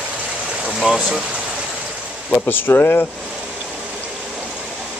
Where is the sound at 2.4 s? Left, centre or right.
Left.